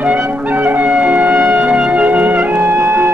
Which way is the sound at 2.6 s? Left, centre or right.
Right.